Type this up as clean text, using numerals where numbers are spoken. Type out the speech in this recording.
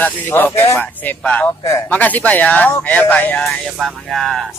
Alatnya juga oke, Pak. Sip, Pak. Oke. Makasih, Pak ya. Oke. Ayo, Pak ya. Ayo, Pak, mangga.